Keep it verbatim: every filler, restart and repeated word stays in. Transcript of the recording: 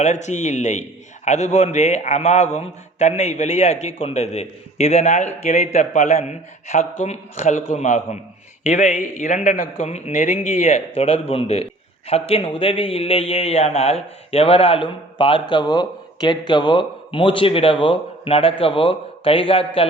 வளர்ச்சியில்லை. அதுபோன்றே அமாவும் தன்னை வெளியாக்கிக் கொண்டது. இதனால் கிடைத்த பலன் ஹக்கும் ஹல்குமாகும். இவை இரண்டனுக்கும் நெருங்கிய தொடர்புண்டு. ஹக்கின் உதவி இல்லையேயானால் எவராலும் பார்க்கவோ, கேட்கவோ, மூச்சு விடவோ, நடக்கவோ, கைகாற்களால்.